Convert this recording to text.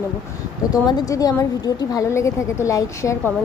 নেবো। তো তোমাদের যদি আমার ভিডিওটি ভালো লেগে থাকে তো like, share, comment.